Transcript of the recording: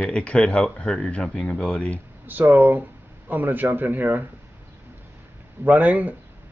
It could hurt your jumping ability. So I'm gonna jump in here. Running.